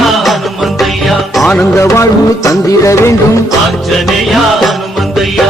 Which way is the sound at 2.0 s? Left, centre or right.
Left.